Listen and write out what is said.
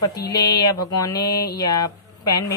पतीले या भगोने या पैन में।